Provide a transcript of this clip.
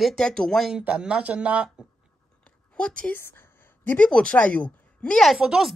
Related to one international. What is the people try you? Me, I for those.